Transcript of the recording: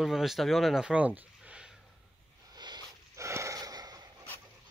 Kurwa, wystawione na front.